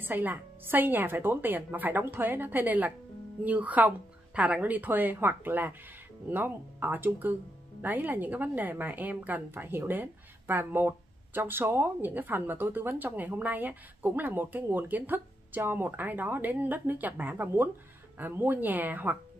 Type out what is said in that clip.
Xây lại, xây nhà phải tốn tiền mà phải đóng thuế đó, thế nên là như không, thà rằng nó đi thuê hoặc là nó ở chung cư. Đấy là những cái vấn đề mà em cần phải hiểu đến. Và một trong số những cái phần mà tôi tư vấn trong ngày hôm nay á, cũng là một cái nguồn kiến thức cho một ai đó đến đất nước Nhật Bản và muốn mua nhà hoặc.